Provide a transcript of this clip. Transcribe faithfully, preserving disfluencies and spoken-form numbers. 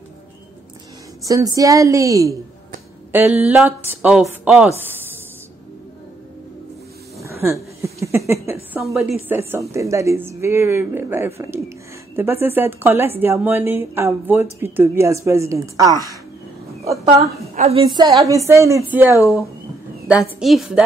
Sincerely, a lot of us. Somebody said something that is very, very, very funny. The person said, collect their money and vote Peter Obi as president. Ah, Otta, I've been saying, I've been saying it here, oh, that if that